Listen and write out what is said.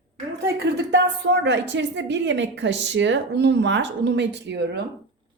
Yumurtayı kırdıktan sonra içerisine 1 yemek kaşığı unum var. Unumu ekliyorum.